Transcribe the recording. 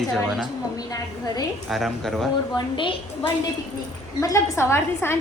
જવાના. છું મમ્મીના ઘરે. આરામ કરવા. For one day picnic, મતલબ સવારથી સાંજ.